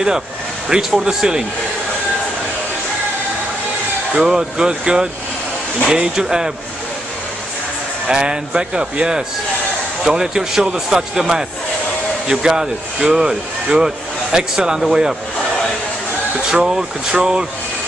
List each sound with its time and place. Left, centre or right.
0.7 s speech: centre
4.1 s speech: centre
8.1 s speech: centre
16.5 s speech: centre